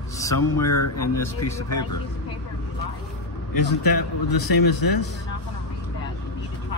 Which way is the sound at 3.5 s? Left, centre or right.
Left.